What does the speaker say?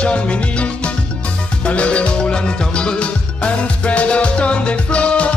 On me knee. And let me roll and tumble and spread out on the floor.